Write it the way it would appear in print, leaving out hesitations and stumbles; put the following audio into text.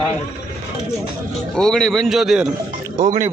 1975, 19.